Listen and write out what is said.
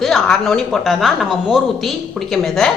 ஆறினோடனே போட்டால் தான் நம்ம மோர் ஊற்றி குடிக்கும். இதை.